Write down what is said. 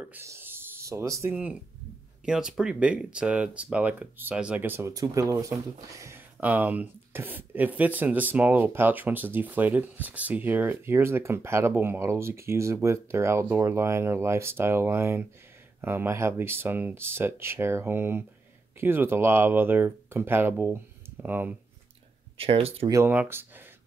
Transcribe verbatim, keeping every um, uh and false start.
So this thing, you know, it's pretty big. It's uh, it's about like a size, I guess, of a two pillow or something. Um, it fits in this small little pouch once it's deflated. As you can see here, here's the compatible models you can use it with. Their outdoor line or lifestyle line. Um, I have the Sunset Chair Home. You can use it with a lot of other compatible um, chairs through Helinox.